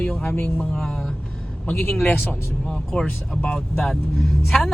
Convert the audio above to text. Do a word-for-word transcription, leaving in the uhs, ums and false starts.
Yung aming mga magiging lessons, mga course about that. Sana.